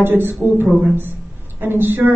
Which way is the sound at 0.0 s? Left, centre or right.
Right.